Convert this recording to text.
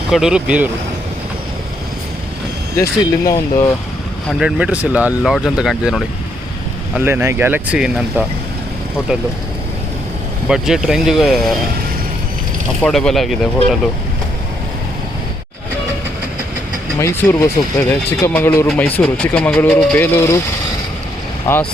Kadur, Birur. Just ಇಲ್ಲಿಂದ ಒಂದು 100 metres ಇಲ್ಲ, ಅಲ್ಲಿ ಲಾಡ್ಜ್ ಅಂತ ಕಾಣ್ತಿದೆ ನೋಡಿ. ಅಲ್ಲೇ ಗ್ಯಾಲಕ್ಸಿ ಇನ್ ಅಂತ ಹೋಟೆಲ್ಲು. ಬಡ್ಜೆಟ್ ರೇಂಜಿಗೆ ಅಫೋರ್ಡೆಬಲ್ ಆಗಿದೆ ಹೋಟೆಲ್ಲು. ಮೈಸೂರು ಬಸ್ ಹೋಗ್ತಾ ಇದೆ. ಚಿಕ್ಕಮಗಳೂರು, ಮೈಸೂರು, ಚಿಕ್ಕಮಗಳೂರು, ಬೇಲೂರು.